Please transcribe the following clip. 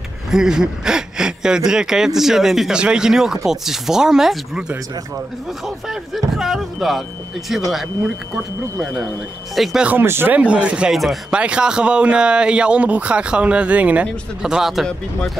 Ja, druk, hè? Je hebt er zin in. Je zweet je nu al kapot. Het is warm, hè? Het is bloedheet. Het wordt gewoon 25 graden vandaag. Ik zie het al, heb ik moeilijk een korte broek meenemen. Ik ben gewoon mijn zwembroek vergeten. Maar ik ga gewoon in jouw onderbroek ga ik gewoon de dingen, hè? Het water.